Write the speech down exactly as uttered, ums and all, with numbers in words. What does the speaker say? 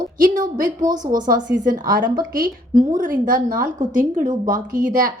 ಇನ್ನು big boss ಹೊಸ season ಆರಂಭಕ್ಕೆ ಮೂರರಿಂದ ನಾಲ್ಕು ತಿಂಗಳು ಬಾಕಿ ಇದೆ.